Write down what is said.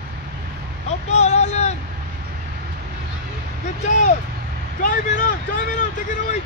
Help out, Alan. Good job. Drive it up, take it away.